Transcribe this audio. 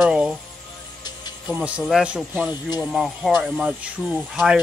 From a celestial point of view in my heart and my true higher.